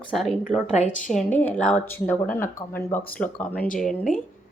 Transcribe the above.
ఒకసారి ఇంట్లో ట్రై చేయండి. ఎలా వచ్చిందో కూడా నాకు కామెంట్ బాక్స్లో కామెంట్ చేయండి.